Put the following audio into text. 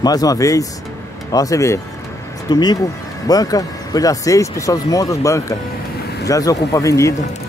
Mais uma vez, ó, você vê, domingo, banca, depois das 6, o pessoal desmonta as bancas, já desocupa a avenida.